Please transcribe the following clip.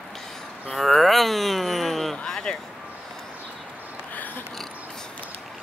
Vroom. Water.